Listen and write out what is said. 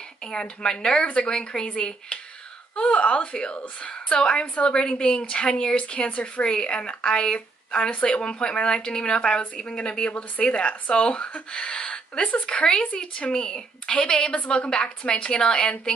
And my nerves are going crazy. Oh, all the feels. So I'm celebrating being 10 years cancer-free, and I honestly at one point in my life didn't even know if I was even going to be able to say that. So this is crazy to me. Hey babes, welcome back to my channel and thank